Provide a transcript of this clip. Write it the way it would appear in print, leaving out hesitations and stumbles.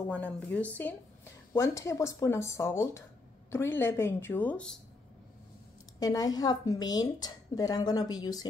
One I'm using, 1 tablespoon of salt, 3 lemon juice, and I have mint that I'm gonna be using.